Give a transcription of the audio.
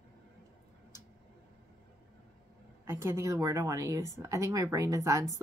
I can't think of the word I want to use. I think my brain is on